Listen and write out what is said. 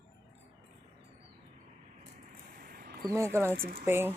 คุณแม่กำลังจะแปลง